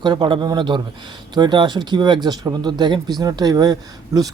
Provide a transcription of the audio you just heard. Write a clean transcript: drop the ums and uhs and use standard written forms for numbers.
করে পাঠাবে, মানে ধরবে। তো এটা আসলে কীভাবে অ্যাডজাস্ট করবেন? তো দেখেন পিছনেরটা এইভাবে লুজ।